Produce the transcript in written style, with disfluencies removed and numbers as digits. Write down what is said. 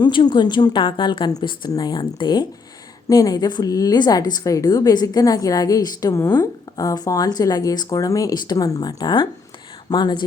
కొంచెం కొంచెం టాకాలు కనిపిస్తున్నాయి అంతే. నేనైతే ఫుల్లీ సాటిస్ఫైడ్. బేసిక్గా నాకు ఇలాగే ఇష్టము, ఫాల్స్ ఇలాగే వేసుకోవడమే ఇష్టం అనమాట. మన.